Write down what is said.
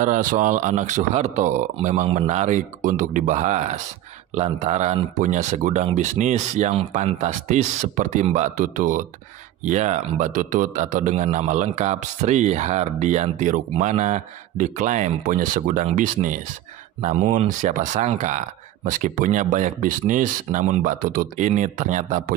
Soal anak Soeharto memang menarik untuk dibahas, lantaran punya segudang bisnis yang fantastis seperti Mbak Tutut. Ya, Mbak Tutut atau dengan nama lengkap Sri Hardianti Rukmana diklaim punya segudang bisnis. Namun siapa sangka, meski punya banyak bisnis, namun Mbak Tutut ini ternyata punya